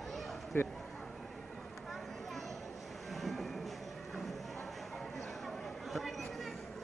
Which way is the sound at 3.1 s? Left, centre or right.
Centre.